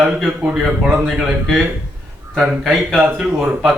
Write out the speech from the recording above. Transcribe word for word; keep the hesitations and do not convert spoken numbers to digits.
தவிக்கக்கூடிய குழந்தைங்களுக்கு தன் கை காசில் ஒரு பத்து.